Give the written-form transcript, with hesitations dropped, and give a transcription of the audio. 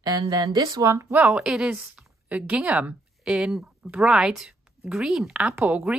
And then this one, well, it is a gingham in bright green, apple green.